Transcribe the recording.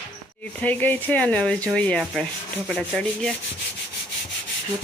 થઈ ગઈ છે અને હવે જોઈએ આપણે, ઢોકળા ચડી ગયા.